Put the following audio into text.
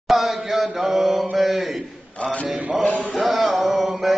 Yadome, Animotaome.